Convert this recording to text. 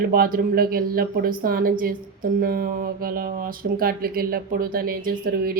Bathroom లోకి వెళ్ళినప్పుడు, స్నానం చేస్తున్న వాష్రూమ్ వాటికి వెళ్ళినప్పుడు తను ఏం చేస్తారు.